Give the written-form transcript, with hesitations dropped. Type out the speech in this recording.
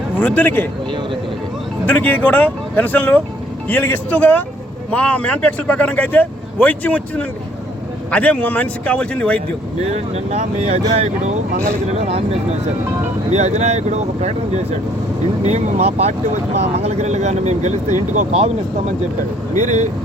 వృద్ధులకి కూడా పెన్షన్లు వీళ్ళకి ఇస్తూగా మా మ్యానుఫ్యాక్చర్ ప్రకారంగా అయితే వైద్యం వచ్చిందండి. అదే మా మనిషికి కావాల్సింది వైద్యం. మీరు నిన్న మీ అధినాయకుడు మంగళగిరిలో నామినేషన్ వేశారు. మీ అధినాయకుడు ఒక ప్రకటన చేశాడు, మేము మా పార్టీ వచ్చి మా మంగళగిరిలో కానీ మేము గెలిస్తే ఇంటికి ఒక కావునిస్తామని చెప్పాడు. మీరు